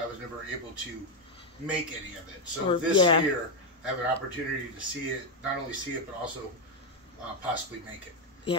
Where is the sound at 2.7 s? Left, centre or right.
Centre.